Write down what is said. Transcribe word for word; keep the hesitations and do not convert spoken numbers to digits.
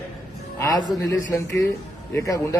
आज निलेश लंके एका गुंडा.